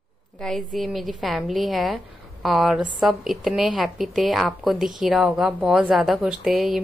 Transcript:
Guys ये मेरी family है और सब इतने हैप्पी थे, आपको दिख ही रहा होगा, बहुत ज़्यादा खुश थे। ये।